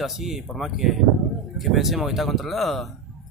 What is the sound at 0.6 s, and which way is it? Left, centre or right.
Speech, centre.